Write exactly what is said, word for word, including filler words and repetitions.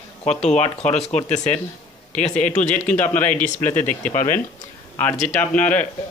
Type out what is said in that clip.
কত ওয়াট খরচ করতেছেন, ঠিক আছে, এ টু জেড কিন্তু আপনারা এই ডিসপ্লেতে দেখতে পারবেন। আর যেটা আপনার